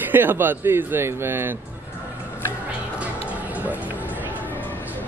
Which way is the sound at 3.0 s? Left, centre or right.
Right.